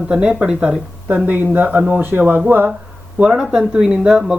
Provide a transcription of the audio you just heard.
ಅಂತಲೇ ಪಡಿತಾರೆ. ತಂದೆಯಿಂದ ಅನುವಂಶೀಯವಾಗುವ ವರ್ಣತಂತುವಿನಿಂದ.